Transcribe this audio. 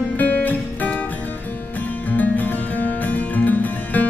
(no speech)